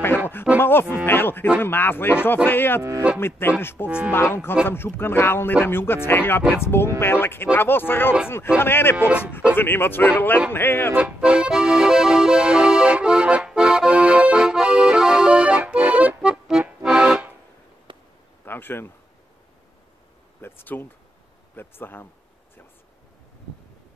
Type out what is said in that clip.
Beidel, um a Affenfeidel is mit Masl eh schon auf der Erd. Mit deinen Spatzenwadln kannst am Schubkarren radeln, net am Junker Zeigel ab jetzt Magenbeidel, kennt a Wasser rotzen, an eine botzen, was ich nimmer zu überleiten hört. Dankeschön. Bleibt's gesund, bleibt's daheim. Servus.